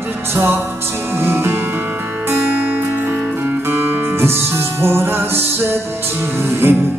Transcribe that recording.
To talk to me. This is what I said to him.